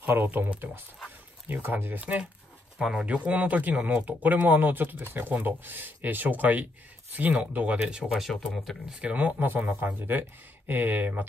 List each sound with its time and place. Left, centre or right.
0.0 s speech: right
1.5 s speech: right
2.0 s speech: right
7.8 s speech: centre
8.1 s speech: centre
8.8 s speech: right